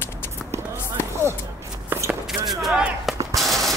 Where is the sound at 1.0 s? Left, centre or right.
Left.